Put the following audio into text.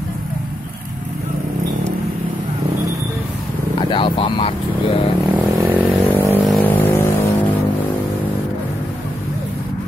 Ada Alfamart juga.